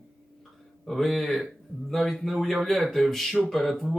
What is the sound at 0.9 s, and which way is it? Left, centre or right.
Speech, centre.